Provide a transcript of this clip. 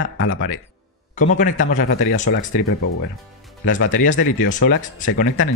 A la pared. ¿Cómo conectamos las baterías Solax Triple Power? Las baterías de litio Solax se conectan en